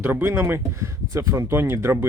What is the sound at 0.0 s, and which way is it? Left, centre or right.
Speech, right.